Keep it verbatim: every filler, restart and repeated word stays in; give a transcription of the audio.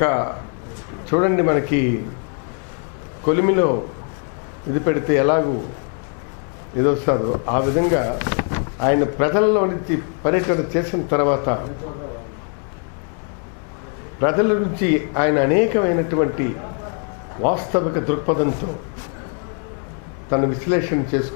చూడండి, మనకి కొలిమిలో ఇది పెడితే ఎలాగూ ఇది వస్తుందో ఆ విధంగా ఆయన ప్రజల్లో నుంచి పర్యటన చేసిన తర్వాత ప్రజల నుంచి ఆయన అనేకమైనటువంటి వాస్తవిక దృక్పథంతో తన విశ్లేషణ చేసుకు.